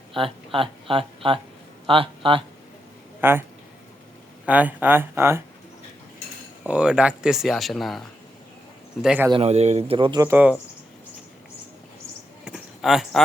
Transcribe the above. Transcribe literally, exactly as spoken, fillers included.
আয় আয় আয় আয় আয় আয় আয় আয় আয় আয়। ও ডাকতেছি, আসে না, দেখা যায় না, ওই দিক দিয়ে রৌদ্র তো। আয়।